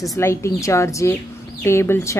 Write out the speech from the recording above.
Lighting charge, table.